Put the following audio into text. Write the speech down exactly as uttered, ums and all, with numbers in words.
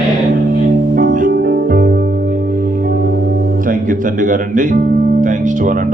Thank you తండ్రి గారండి. Thanks to one and.